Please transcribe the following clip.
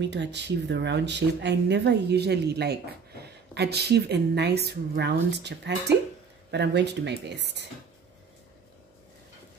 Me to achieve the round shape. I never usually like achieve a nice round chapati, but I'm going to do my best.